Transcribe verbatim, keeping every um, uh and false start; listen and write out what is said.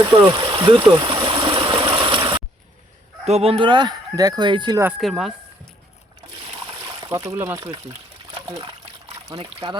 করো দ্রুত। তো বন্ধুরা দেখো, এই ছিল আজকের মাছ। কতগুলো মাছ পেয়েছি, অনেক কাদা।